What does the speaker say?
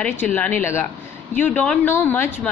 चिल्लाने लगा। You don't know much.